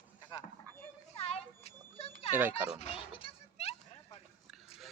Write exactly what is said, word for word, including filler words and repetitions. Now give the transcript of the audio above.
এরাই কারণ।